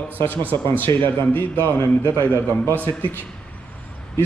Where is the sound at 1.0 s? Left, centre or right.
Left.